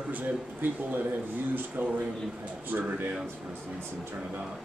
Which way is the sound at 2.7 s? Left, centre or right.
Right.